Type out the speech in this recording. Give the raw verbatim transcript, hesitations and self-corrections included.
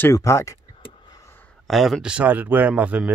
Two pack. I haven't decided where I'm having my